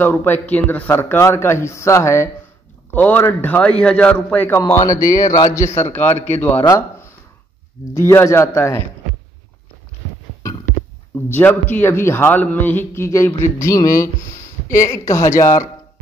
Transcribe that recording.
रुपये केंद्र सरकार का हिस्सा है और 2500 रुपये का मानदेय राज्य सरकार के द्वारा दिया जाता है। जबकि अभी हाल में ही की गई वृद्धि में 1000।